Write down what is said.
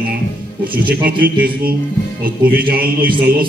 Poczucie patriotyzmu, odpowiedzialność za los.